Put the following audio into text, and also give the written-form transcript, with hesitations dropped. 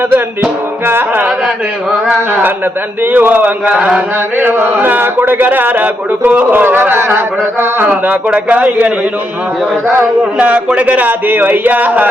తండ్రి కన్న తండ్రి ఓవంగా, నా కొడకరా కొడుకు, నా కొడక ఇక నేను, నా కొడకరా దేవయ్యా.